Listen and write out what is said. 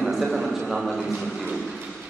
На сета национална легислатива.